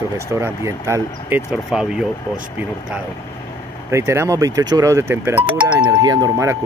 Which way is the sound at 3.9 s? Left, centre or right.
Centre.